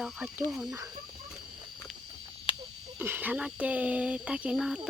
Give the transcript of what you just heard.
Qhov cub hauv no. Thaum no ces tag kis no